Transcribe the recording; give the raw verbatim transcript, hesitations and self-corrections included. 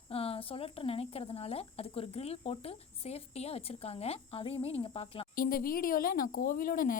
சுழற்ற நினைக்கிறதுனால அதுக்கு ஒரு கிரில் போட்டு சேஃப்டியாக வச்சுருக்காங்க. அதையுமே நீங்கள் பார்க்கலாம். இந்த வீடியோவில் நான் கோவிலோட.